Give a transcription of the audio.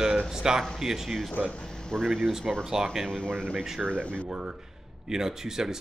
The stock PSUs, but we're going to be doing some overclocking. We wanted to make sure that we were, you know, 277.